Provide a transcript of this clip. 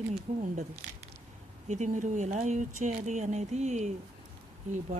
మీకు ఉండదు. ఇది మీరు ఎలా యూజ్ చేయాలి అనేది ఈ.